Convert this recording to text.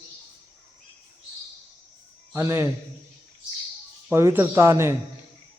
અને પવિત્રતાને.